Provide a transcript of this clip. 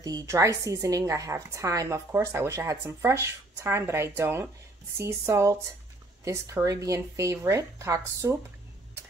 The dry seasoning, I have thyme, of course. I wish I had some fresh thyme, but I don't. Sea salt, this Caribbean favorite, cock soup.